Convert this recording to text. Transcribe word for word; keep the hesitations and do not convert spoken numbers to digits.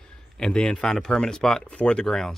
and then find a permanent spot for the grounds.